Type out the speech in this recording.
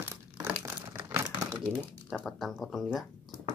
Kayak gini, dapat tang potong juga.